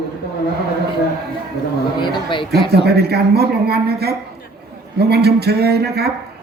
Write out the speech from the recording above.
ไม่ต้องมารับก็ได้ครับไม่ต้องมารับ นี้ต้องไป ครับต่อไปเป็นการมอบรางวัลนะครับ รางวัลชมเชยนะครับ